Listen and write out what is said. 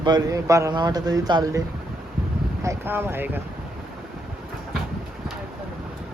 बरे बरा ना वाटत तरी चालले. काय काम आहे का?